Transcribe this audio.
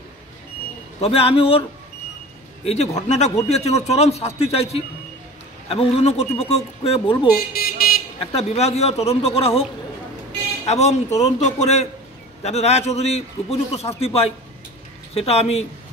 তবে আমি ওর এই যে ঘটনাটা ঘটিয়েছেন ওর চরম শাস্তি চাইছি এবং ঊর্ধ্বতন কর্তৃপক্ষকে বলবো একটা বিভাগীয় তদন্ত করা হোক এবং তদন্ত করে যাতে রায়া চৌধুরী উপযুক্ত শাস্তি পায় সেটা আমি।